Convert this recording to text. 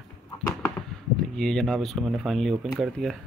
तो ये जनाब इसको मैंने फाइनली ओपन कर दिया।